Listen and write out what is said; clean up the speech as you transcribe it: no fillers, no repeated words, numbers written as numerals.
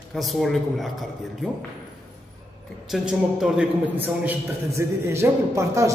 كنصور لكم العقار ديال اليوم. حتى نتوما بالدور ديالكم ما تنساونيش بالضغط زائد الإعجاب وال partage.